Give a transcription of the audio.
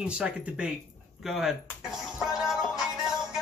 Second debate. Go ahead.